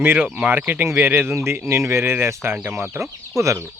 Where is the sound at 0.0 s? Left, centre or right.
Right.